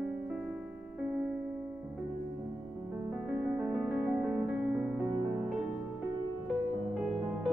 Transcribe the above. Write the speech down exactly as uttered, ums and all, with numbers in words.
(no speech)